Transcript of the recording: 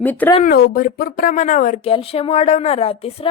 मित्रांनो, भरपूर प्रमाणावर कॅल्शियम वाढवणारा तिसरा.